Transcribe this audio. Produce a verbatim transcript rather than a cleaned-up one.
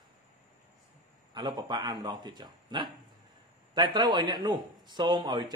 ឥឡូវប៉ាប៉ាអានម្ដងទៀតចុះណាតែត្រូវឲ្យអ្នកនោះសូមឲ្យ។